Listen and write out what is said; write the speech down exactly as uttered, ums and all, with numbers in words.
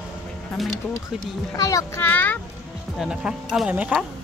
น้ำ mango คือดีค่ะ ฮัลโหลครับ เดี๋ยวนะคะ อร่อยไหมคะ?